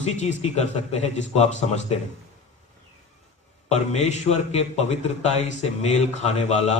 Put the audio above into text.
उसी चीज की कर सकते हैं जिसको आप समझते नहीं। परमेश्वर के पवित्रताई से मेल खाने वाला।